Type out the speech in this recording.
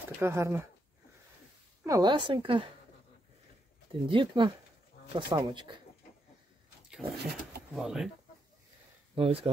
Така гарна. Малесенька, тендітна та самочка. Вали. Ну,